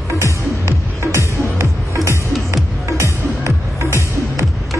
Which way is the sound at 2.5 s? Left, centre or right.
Right.